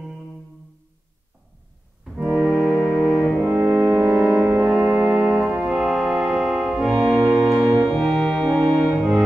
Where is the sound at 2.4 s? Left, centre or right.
Centre.